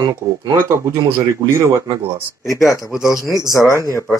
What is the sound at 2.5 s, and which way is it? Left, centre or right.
Speech, left.